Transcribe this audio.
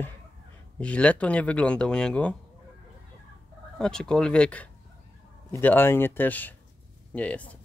Źle to nie wygląda u niego. Aczkolwiek idealnie też nie jest.